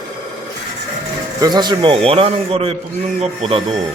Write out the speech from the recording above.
그래서 사실 뭐 원하는 거를 뽑는 것보다도.